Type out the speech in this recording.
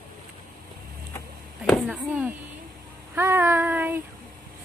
Ayan na, oh. Hi!